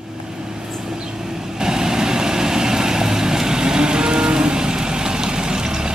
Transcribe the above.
(no speech)